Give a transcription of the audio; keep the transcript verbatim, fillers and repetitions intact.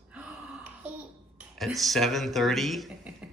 Cake. At seven thirty?